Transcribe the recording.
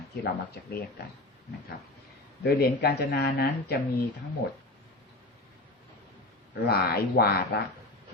ที่เรามักจะเรียกกันนะครับ โดยเหรียญกาญจนานั้นจะมีทั้งหมด หลายวาระ